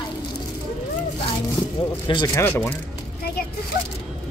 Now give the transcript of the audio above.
Oh, there's a Canada one. Can I get this one?